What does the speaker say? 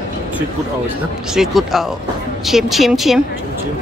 Sieht gut aus, ne? Sieht gut aus. ชิมชิมชิม Chin, chin.